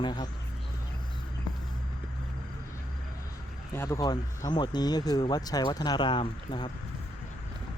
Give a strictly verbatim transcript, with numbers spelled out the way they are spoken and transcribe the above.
นะครับ นี่ครับทุกคนทั้งหมดนี้ก็คือวัดชัยวัฒนารามนะครับ